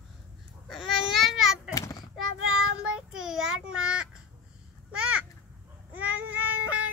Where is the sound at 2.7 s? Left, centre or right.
Centre.